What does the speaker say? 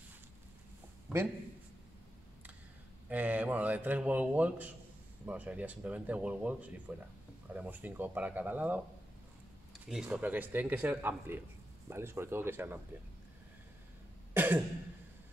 Bien. Bueno, lo de tres wall walks, bueno, sería simplemente wall walks y fuera. Haremos 5 para cada lado y listo, pero que estén que ser amplios, ¿vale? Sobre todo que sean amplios.